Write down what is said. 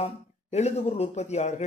எழுதுபொருள் உற்பத்தியாளர்கள்.